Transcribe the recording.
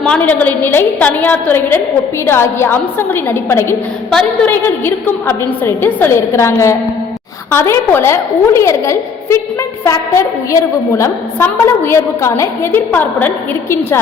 மாநிலங்களின் நிலை, தனியார் துறையுடன் ஒப்பீடு ஆகிய அம்சங்களின் அடிப்படையில் பரிந்துரைகள் இருக்கும் அப்படின்னு சொல்லிட்டு சொல்லியிருக்கிறாங்க. அதே போல ஊழியர்கள் ஃபிட்மென்ட் ஃபேக்டர் உயர்வு மூலம் சம்பள உயர்வுக்கான எதிர்பார்ப்புடன் இருக்கின்றார்கள்.